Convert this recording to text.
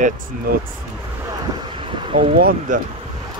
Nutzen. Oh wonder.